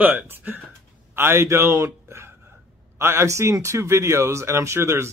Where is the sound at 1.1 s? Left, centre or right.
Right.